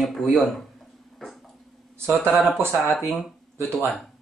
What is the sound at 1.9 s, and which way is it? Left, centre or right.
Speech, right.